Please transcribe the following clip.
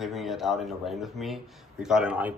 Living it out in the rain with me. We got an